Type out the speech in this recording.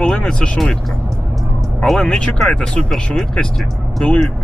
Хвилини — це швидко. Але не чекайте супершвидкості, коли.